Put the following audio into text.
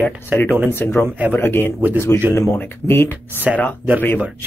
Serotonin syndrome ever again with this visual mnemonic. Meet Sarah the Raver.